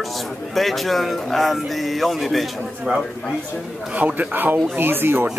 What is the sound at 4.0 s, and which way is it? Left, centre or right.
Speech, right.